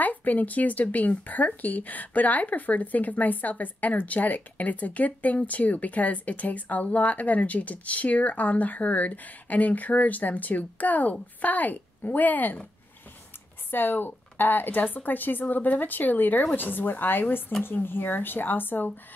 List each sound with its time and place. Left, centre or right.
0.0 s speech: left
13.7 s speech: left